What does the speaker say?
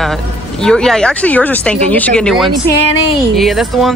Yeah, actually yours are stinking. You should get new ones. Panties. Yeah, that's the one.